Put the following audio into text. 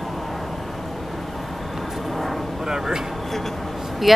Whatever. You